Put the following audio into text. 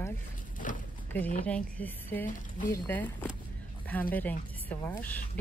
Gri renklisi, bir de pembe renklisi var.